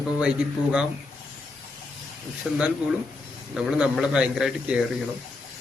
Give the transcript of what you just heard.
വൈകിപ്പോകാം. പക്ഷെ എന്നാൽ പോലും നമ്മൾ നമ്മളെ ഭയങ്കരമായിട്ട് കെയർ ചെയ്യണം.